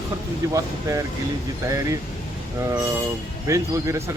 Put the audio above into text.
खर्चून जी वास्तू तयार केली, जी तयारी बेंच वगैरे सगळं.